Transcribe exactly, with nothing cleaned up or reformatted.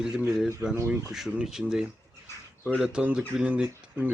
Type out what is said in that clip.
Bildim bileli ben oyun kuşunun içindeyim. Öyle tanıdık bilindik.